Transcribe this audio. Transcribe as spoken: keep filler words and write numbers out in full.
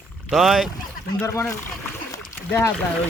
তাই সুন্দরবনের দেখা যায় ওই।